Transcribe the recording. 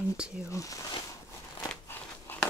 To.